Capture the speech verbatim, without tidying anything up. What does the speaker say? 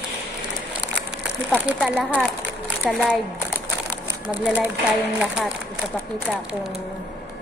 Ipakita lahat sa live. Magla-live tayong lahat. Ipapakita kung